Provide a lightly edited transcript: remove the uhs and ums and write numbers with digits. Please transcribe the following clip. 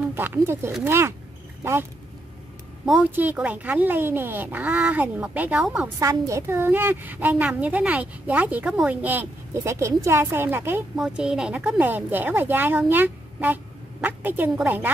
Cảm cho chị nha. Đây, mochi của bạn Khánh Ly nè. Đó, hình một bé gấu màu xanh dễ thương ha, đang nằm như thế này, giá chỉ có 10.000. Chị sẽ kiểm tra xem là cái mochi này nó có mềm, dẻo và dai không nha. Đây, bắt cái chân của bạn đó.